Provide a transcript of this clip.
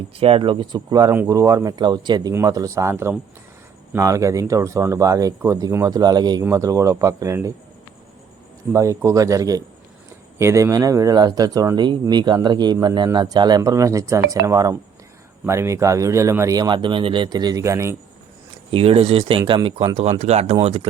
మిర్చియార్డులోకి శుక్రవారం, గురువారం ఇట్లా వచ్చే దిగుమతులు సాయంత్రం 4-5 అప్పుడు చూడండి, బాగా ఎక్కువ దిగుమతులు అలాగే ఎగుమతులు కూడా పక్కనండి బాగా ఎక్కువగా జరిగాయి. ఏదేమైనా వీడియో లాస్ట్ చూడండి. మీకు అందరికీ మరి నిన్న చాలా ఇన్ఫర్మేషన్ ఇచ్చాను శనివారం. మరి మీకు ఆ వీడియోలో మరి ఏం అర్థమైందో లేదో తెలియదు, కానీ ఈ వీడియో చూస్తే ఇంకా మీకు కొంత కొంతగా అర్థమవుతుంది.